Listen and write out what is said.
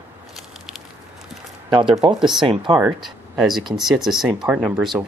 Now they're both the same part. As you can see, it's the same part numbers over.